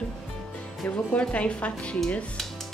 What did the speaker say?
Eu vou cortar em fatias.